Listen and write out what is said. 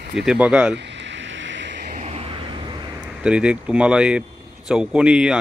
इथे बघाल तर इथे तुम्हाला हे चौकोनी.